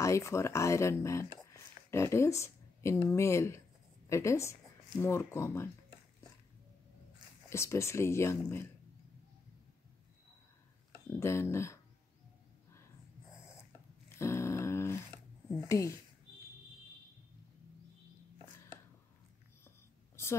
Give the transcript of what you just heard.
I for Iron Man, that is in male it is more common, especially young male. Then D. So